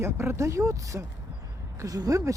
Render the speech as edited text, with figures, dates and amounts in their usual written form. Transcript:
Продается. Кажу, вибач.